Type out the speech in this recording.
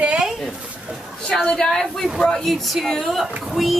Today, Shallow Dive, we brought you to Queen.